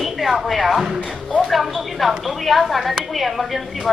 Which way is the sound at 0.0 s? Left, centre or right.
Centre.